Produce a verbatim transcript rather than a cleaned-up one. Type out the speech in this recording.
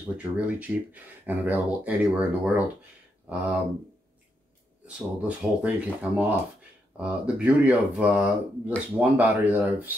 which are really cheap and available anywhere in the world. Um, so this whole thing can come off. Uh, the beauty of uh, this one battery that I've